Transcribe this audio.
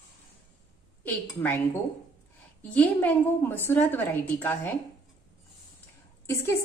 एक मैंगो, ये mango मसूरात variety का है। इसके